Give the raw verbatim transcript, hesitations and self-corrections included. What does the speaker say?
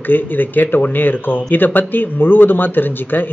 இதை கேட்ட உடனே இருக்கும். இதை பத்தி முழுவதுமா தெரிஞ்சுக்க.